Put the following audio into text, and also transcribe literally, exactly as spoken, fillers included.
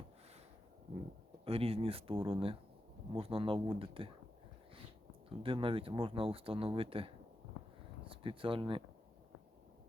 В різні сторони можна наводити. Туди навіть можна встановити спеціальний.